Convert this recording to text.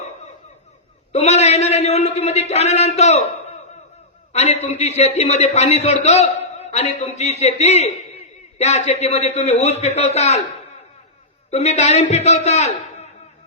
तुम्हाला येणाऱ्या निवडणुकीमध्ये कॅनल आणतो आणि तुमची शेतीमध्ये पाणी सोडतो आणि तुमची शेती, त्या शेतीमध्ये तुम्ही ऊस पिकवताल, तुम्ही डाळिंब पिकवताल.